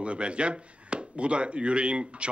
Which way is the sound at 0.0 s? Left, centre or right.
Right.